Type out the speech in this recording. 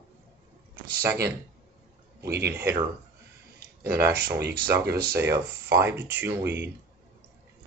Second leading hitter in the National League. So that'll give us a 5-2 lead.